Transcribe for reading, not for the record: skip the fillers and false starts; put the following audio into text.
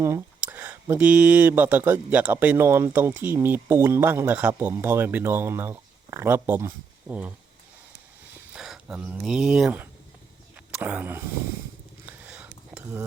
บางทีบ่าวต่อยก็อยากเอาไปนอนตรงที่มีปูนบ้างนะครับผมพ่อแม่พี่น้องนะครับผม อันนี้ เธ